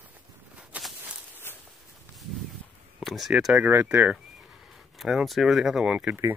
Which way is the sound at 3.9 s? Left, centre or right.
Right.